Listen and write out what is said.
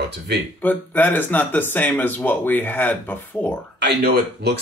to V. But that is not the same as what we had before. I know it looks